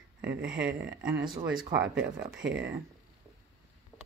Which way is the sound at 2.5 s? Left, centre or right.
Centre.